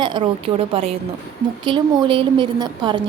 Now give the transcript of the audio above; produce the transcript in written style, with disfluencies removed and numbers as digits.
റോക്കിയോട് പറയുന്നു. മുക്കിലും മൂലയിലും ഇരുന്ന് പറഞ്ഞ്.